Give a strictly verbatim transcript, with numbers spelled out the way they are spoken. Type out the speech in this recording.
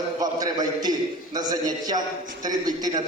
Вам треба йти на заняття, треба йти на.